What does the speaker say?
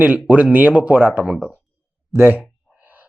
ഒരു നിയമ പോരാട്ടമുണ്ട്. ദേ.